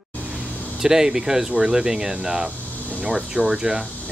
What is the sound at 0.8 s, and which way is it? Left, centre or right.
Speech, centre.